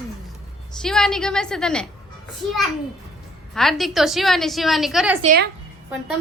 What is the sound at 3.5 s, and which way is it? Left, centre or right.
A child's voice, centre.